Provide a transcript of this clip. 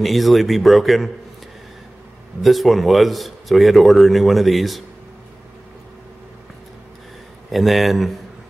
Easily be broken. This one was, so we had to order a new one of these. And then